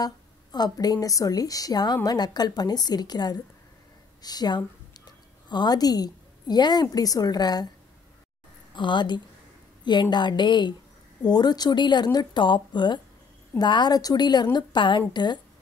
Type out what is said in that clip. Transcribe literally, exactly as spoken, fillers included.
அப்படின்னு சொல்லி ஷியாமை நக்கல் பண்ணி சிரிக்கிறாரு. ஷியாம், ஆதி ஏன் இப்படி சொல்கிற? ஆதி, ஏண்டா டேய், ஒரு சுடியிலேருந்து டாப்பு, வேற சுடியிலேருந்து பேண்ட்டு.